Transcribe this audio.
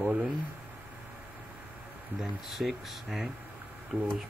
Colon, then 6 and close.